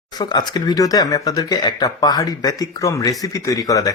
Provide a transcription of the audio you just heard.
দর্শক, আজকের ভিডিওতে আমি আপনাদেরকে একটা পাহাড়ি ব্যতিক্রম রেসিপি তৈরি করা।